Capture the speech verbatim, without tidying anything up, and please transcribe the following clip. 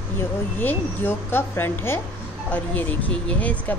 ये और ये योक का फ्रंट है और ये देखिए ये है इसका।